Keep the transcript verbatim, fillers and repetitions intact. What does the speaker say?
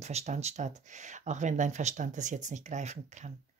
Verstand statt, auch wenn dein Verstand das jetzt nicht greifen kann.